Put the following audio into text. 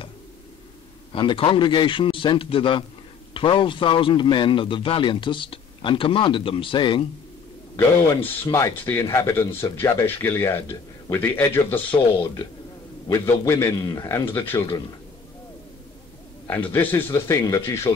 And the congregation sent thither 12,000 men of the valiantest, and commanded them, saying, Go and smite the inhabitants of Jabesh-Gilead with the edge of the sword, with the women and the children. And this is the thing that ye shall